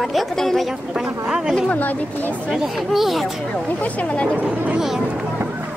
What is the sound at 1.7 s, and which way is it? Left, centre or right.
Speech, left.